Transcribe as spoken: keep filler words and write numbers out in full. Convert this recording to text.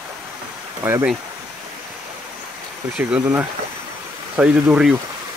Olha bem. Tô chegando na saída do rio.